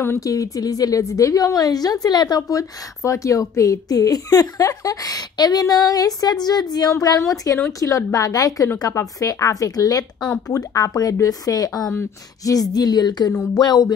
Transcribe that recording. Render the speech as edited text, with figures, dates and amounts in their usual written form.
Moun ki itilize l, yo di depi yo manje yon ti lèt an poud, fòk yo pete. Ebyen nan resèt jodi an, m pral montre nou ki lòt bagay ke nou kapab fè avèk lèt an poud apre de fè jis dilye l ke nou bwè oubyen.